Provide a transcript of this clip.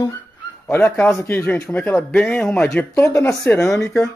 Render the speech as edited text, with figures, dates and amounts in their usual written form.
Olha a casa aqui, gente, como é que ela é bem arrumadinha, toda na cerâmica.